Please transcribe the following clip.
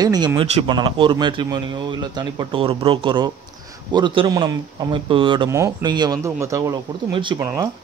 நீங்கள் முயற்சி பண்ணலாம். ஒரு மேட்ரிமோனியோ இல்லை தனிப்பட்ட ஒரு புரோக்கரோ ஒரு திருமணம் அமைப்பு இடமோ நீங்கள் வந்து உங்கள் தகவலை கொடுத்து முயற்சி பண்ணலாம்.